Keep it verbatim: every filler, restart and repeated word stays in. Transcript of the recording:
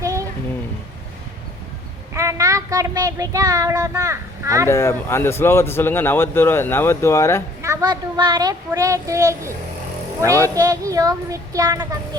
ம். நான் கடுமை போயிட்டா அவ்வளோதான். அந்த அந்த ஸ்லோகத்தை சொல்லுங்க. நவதுர நவத்துவார நவதுவாரே புரே தேகி புரே தேகி யோகி வித்யான கம்யம்.